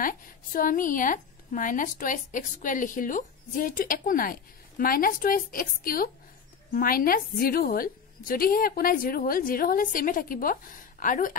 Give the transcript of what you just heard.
চ' আমি ইয়াত minus twice x square লিখিলো, যিহেতু একো নাই। Minus twice x cube minus zero হ'ল, যদিহে একো নাই জিৰ' হ'ল, জিৰ' হ'লে ছেমে থাকিব। আৰু।